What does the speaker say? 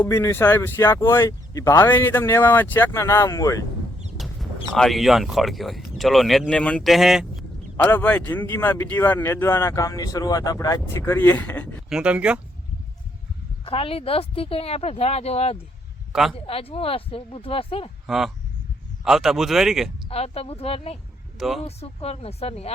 કોબીનું સાહેબ શાક હોય એ ભાવે નહીં તમને, એવા શાકના નામ હોય. આ રહ્યું જાન ખડ કહેવાય. ચલો નેદને મનતે હે. હાલો ભાઈ, જિંદગીમાં બીજી વાર નેદવાના કામની શરૂઆત આપણે આજથી કરીએ. હું તમે કયો? ખાલી 10 થી કઈ આપણે ધાણા જોવા આજે. કા? આજ શું વાર છે? બુધવાર છે ને? હા, આવતા બુધવારી કે? આવતા બુધવાર નહીં. તો? ગુરુ, શુક્ર ને શનિ.